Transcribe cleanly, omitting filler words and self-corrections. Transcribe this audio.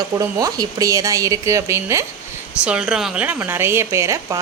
குடும்பம் இப்படியே தான் இருக்குது அப்படின்னு சொல்கிறவங்கள நம்ம நிறைய பேரை.